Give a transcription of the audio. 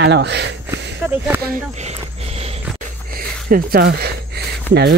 Alo. Cho nó.